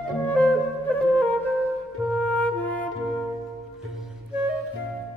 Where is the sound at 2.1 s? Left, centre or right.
Centre.